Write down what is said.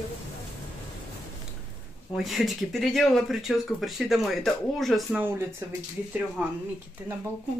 Ой, девочки, переделала прическу, пришли домой. Это ужас на улице, ветрюган. Мики, ты на балкон?